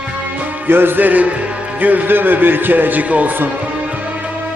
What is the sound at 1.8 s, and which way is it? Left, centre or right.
Speech, right.